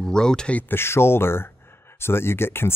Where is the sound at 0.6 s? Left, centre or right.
Left.